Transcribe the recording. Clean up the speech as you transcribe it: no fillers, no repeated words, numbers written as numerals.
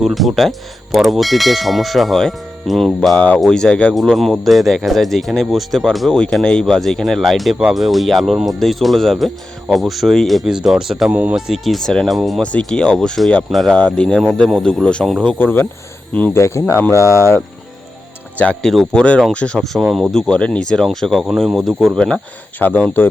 ফুল ফুটায়, পরবর্তীতে সমস্যা হয় বা ওই জায়গাগুলোর মধ্যে দেখা যায় যেখানে বসতে পারবে ওইখানেই বা যেখানে লাইটে পাবে ওই আলোর মধ্যেই চলে যাবে। অবশ্যই এপিস ডরসেটা মৌমাছি কি সেরেনা মৌমাছি কি অবশ্যই আপনারা দিনের মধ্যে মধুগুলো সংগ্রহ করবেন। দেখেন আমরা চাকটির উপরের অংশে সবসময় মধু করে, নিচের অংশে কখনোই মধু করবে না। সাধারণত।